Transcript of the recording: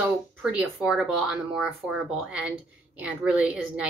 Pretty affordable on the more affordable end, and really is nice.